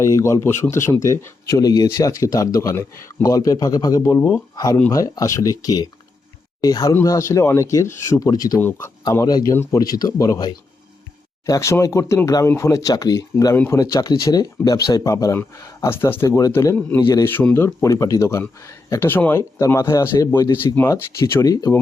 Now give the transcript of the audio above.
এই গল্প শুনতে শুনতে চলে গিয়েছে আজকে তার দোকানে। গল্পের ফাঁকে ফাঁকে বলবো হারুন ভাই আসলে কে। এই হারুন ভাই আসলে অনেকের সুপরিচিত মুখ, আমারও একজন পরিচিত বড় ভাই। একসময় করতেন গ্রামীণ ফোনের চাকরি। গ্রামীণ ফোনের চাকরি ছেড়ে ব্যবসায় পা বাড়ান। আস্তে আস্তে গড়ে তোলেন নিজের এই সুন্দর পরিপাটি দোকান। একটা সময় তার মাথায় আসে বৈদেশিক মাছ, খিচুড়ি এবং